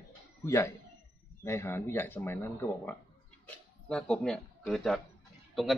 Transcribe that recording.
ผู้ใหญ่ ในหารผู้ใหญ่สมัยนั้นก็บอกว่า หน้ากบเนี่ยเกิดจากตรงกัน